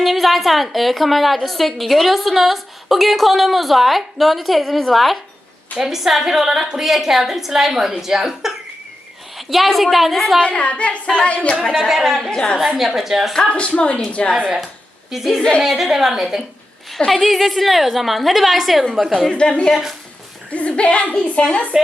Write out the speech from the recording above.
Annemi zaten kameralarda sürekli görüyorsunuz. Bugün konuğumuz var. Döndü teyzemiz var. Ben misafir olarak buraya geldim, slime oynayacağım. Gerçekten de slime. Beraber slime yapacağız. Beraber slime yapacağız. Kapışma oynayacağız. Evet. Bizi izlemeye de devam edin. Hadi izlesinler o zaman. Hadi başlayalım bakalım. İzlemeye bizi beğendiyseniz.